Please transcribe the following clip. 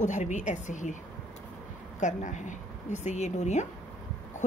उधर भी ऐसे ही करना है, जिससे ये डोरियाँ।